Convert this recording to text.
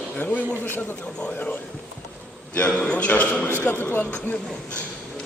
Герою можна ще дати одного героя. Дякую. Чашку Пускати планку не можна.